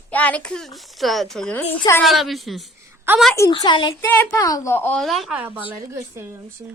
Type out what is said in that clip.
Yani kız çocuğunuz alabilirsiniz. Ama internette en pahalı olan arabaları gösteriyorum şimdi.